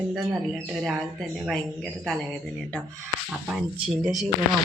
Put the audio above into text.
എന്താണെന്നറിയില്ല കേട്ടോ, രാവിലെ തന്നെ ഭയങ്കര തലവേദന കേട്ടോ. അപ്പം അഞ്ചിന്റെ ക്ഷീണോ.